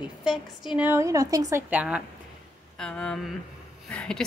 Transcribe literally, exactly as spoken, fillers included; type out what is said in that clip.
Be fixed, you know, you know, things like that. Um, I just